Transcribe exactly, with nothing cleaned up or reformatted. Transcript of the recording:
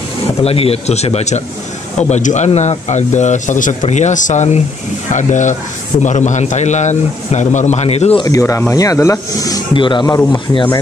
Apalagi ya tuh saya baca. Oh, baju anak, ada satu set perhiasan, ada rumah-rumahan Thailand. Nah, rumah-rumahan itu dioramanya adalah diorama rumahnya.